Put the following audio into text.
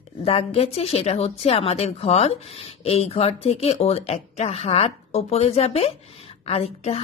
দাগ গেছে সেটা হচ্ছে আমাদের ঘর। এই ঘর থেকে ওর একটা হাত ওপরে যাবে, আরেকটা।